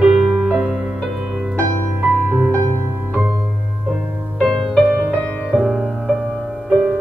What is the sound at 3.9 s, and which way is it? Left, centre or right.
Music, centre.